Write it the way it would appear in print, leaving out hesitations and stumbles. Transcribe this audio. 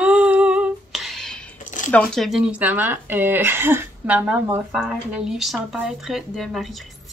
Donc, bien évidemment, maman m'a offert le livre champêtre de Marie-Christine.